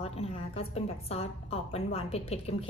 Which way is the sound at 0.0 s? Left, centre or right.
Left.